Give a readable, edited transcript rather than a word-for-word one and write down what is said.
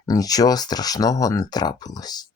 Нічого страшного не трапилось.